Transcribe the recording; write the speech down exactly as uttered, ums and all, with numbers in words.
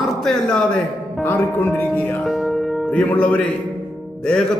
വാർത്തയല്ലാതെ മാറിക്കൊണ്ടിരിക്കുകയാണ്. പ്രിയമുള്ളവരെ, ദേഹ.